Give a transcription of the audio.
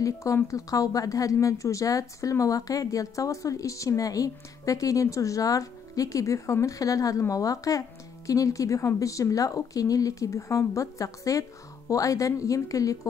لكم تلقاو بعض هاد المنتوجات في المواقع ديال التواصل الاجتماعي، فكاينين تجار اللي كيبيعوا من خلال هاد المواقع، كاينين اللي كيبيعوهم بالجملة وكاينين اللي كيبيعوهم بالتقسيط. وأيضا يمكن لكم.